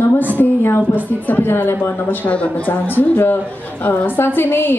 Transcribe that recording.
नमस्ते, यहाँ उपस्थित सबैजनालाई म नमस्कार भन्न चाहन्छु र साँच्चै नै।